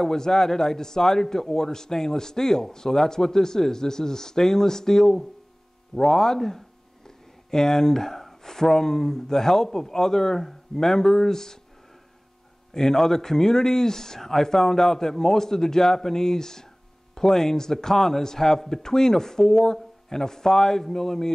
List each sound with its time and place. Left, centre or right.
0.0 s a man's voice: centre
7.1 s a sound: centre
8.5 s a man's voice: centre
12.7 s a man's voice: centre